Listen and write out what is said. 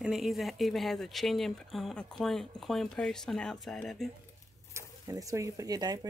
And it even has a changing, a coin purse on the outside of it. And it's where you put your diapers.